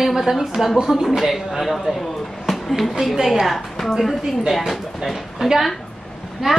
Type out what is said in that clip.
Yung matamis bago kami. Hindi, ano lang tayo. Gunting kaya. May gunting dyan. Diyan? Na?